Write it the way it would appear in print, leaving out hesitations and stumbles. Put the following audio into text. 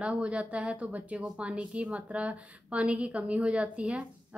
हो जाता है तो बच्चे को पानी की मात्रा, पानी की कमी हो जाती है।